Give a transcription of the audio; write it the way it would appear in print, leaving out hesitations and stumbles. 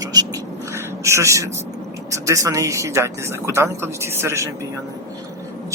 Трошки. Щось десь вони їх їдять, не знаю, куди вони кладуть ці сири шампіньйони.